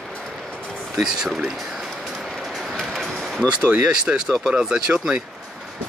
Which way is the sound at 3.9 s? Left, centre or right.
Centre.